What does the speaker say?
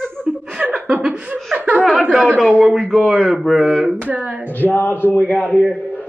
Bro, I don't know where we going, bro. Jobs when we got here.